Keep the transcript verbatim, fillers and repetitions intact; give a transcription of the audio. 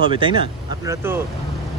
হবে, তাই না? আপনারা তো।